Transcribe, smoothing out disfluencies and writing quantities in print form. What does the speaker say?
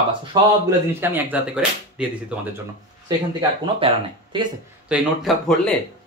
সবগুলো জিনিসকে আমি এক জাতে করে দিয়ে দিছি তোমাদের জন্য। তো এখান থেকে আর কোনো প্যারা নাই, ঠিক আছে? তো এই নোটটা পড়লে।